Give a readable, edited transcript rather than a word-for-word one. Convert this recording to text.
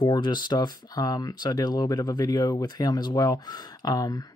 Gorgeous stuff. So I did a little bit of a video with him as well.